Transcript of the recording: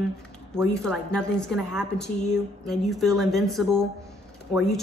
Where you feel like nothing's gonna happen to you and you feel invincible, or you